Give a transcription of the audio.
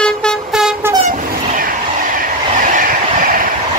(no speech)